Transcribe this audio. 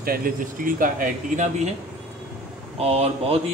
Stainless steel का antenna भी है और बहुत ही।